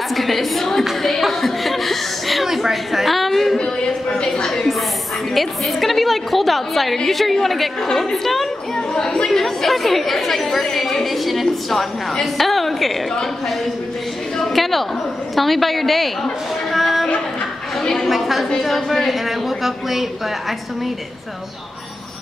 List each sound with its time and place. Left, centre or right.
0.1 s a woman's voice: centre
0.8 s chuckle: centre
3.5 s a sound: left
4.5 s a sound: centre
7.0 s a woman's voice: centre
8.7 s speech: centre
9.3 s a woman's voice: centre
14.4 s a sound: centre
15.3 s a woman's voice: centre
16.7 s a sound: centre
17.8 s a woman's voice: centre
18.1 s a woman's voice: centre